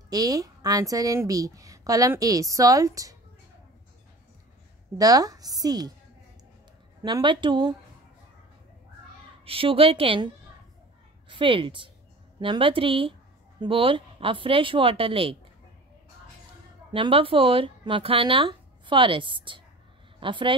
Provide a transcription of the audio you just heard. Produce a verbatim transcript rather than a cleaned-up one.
A, answer in B. Column A, salt the sea. Number two, sugarcane fields. Number three, bore, a freshwater lake. Number four, Makhana forest, a fresh.